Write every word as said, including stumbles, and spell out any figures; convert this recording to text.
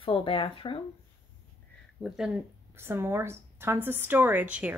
Full bathroom with then some more tons of storage here.